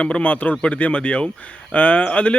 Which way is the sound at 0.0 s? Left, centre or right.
Left.